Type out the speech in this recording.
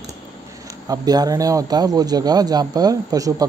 अभ्यारण्य होता है वो जगह जहाँ पर पशु।